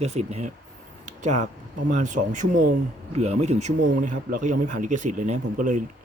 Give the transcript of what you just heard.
ขสิทธิ์นะฮะ จากประมาณ 2 ชั่วโมง เหลือไม่ถึงชั่วโมงนะครับแล้วก็ยังไม่ผ่านลิขสิทธิ์เลยนะ ผมก็เลย